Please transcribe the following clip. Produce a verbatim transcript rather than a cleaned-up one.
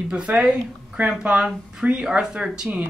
Buffet Crampon Pre R thirteen.